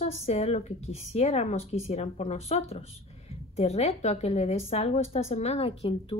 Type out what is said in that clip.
Hacer lo que quisiéramos que hicieran por nosotros. Te reto a que le des algo esta semana a quien tú